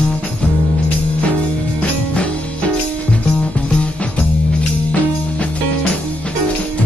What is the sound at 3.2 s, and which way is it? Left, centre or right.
Music, left.